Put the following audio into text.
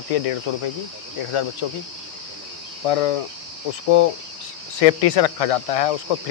है 150 रुपये की, 1000 बच्चों की, पर उसको सेफ्टी से रखा जाता है, उसको।